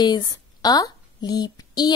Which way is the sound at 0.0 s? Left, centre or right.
Centre.